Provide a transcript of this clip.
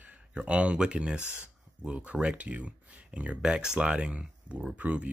Your own wickedness will correct you, and your backsliding will reprove you.